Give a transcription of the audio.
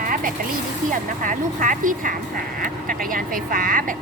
แบตเตอรี่ลิเธียมนะคะ ลูกค้าที่ถามหาจักรยานไฟฟ้าแบต